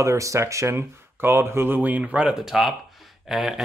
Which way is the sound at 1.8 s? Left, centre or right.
Right.